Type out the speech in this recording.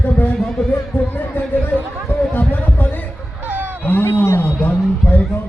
กำแพงของคุณเล็กคุณเล็กยังจะได้โต้กลับแล้วครับตอนนี้ บอลไปเข้า